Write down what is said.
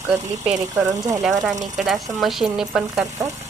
करली पेरे करून झाल्यावर. आणि इकडं असं मशीनने पण करतात.